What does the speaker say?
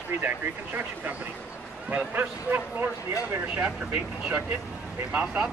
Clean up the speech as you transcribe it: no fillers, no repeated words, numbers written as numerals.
Daiquiri Construction Company. While the first four floors of the elevator shaft are being constructed, they mouse out.